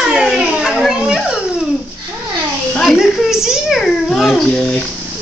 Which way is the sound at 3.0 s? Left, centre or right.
Centre.